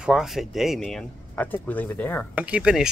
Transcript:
Profit day, man. I think we leave it there. I'm keeping a